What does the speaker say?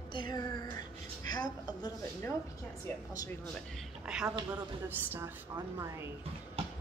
There, I have a little bit, nope, you can't see it. I'll show you a little bit. I have a little bit of stuff on my